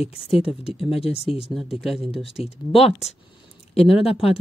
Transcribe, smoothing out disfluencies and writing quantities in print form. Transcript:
State of the emergency is not declared in those states. But in another part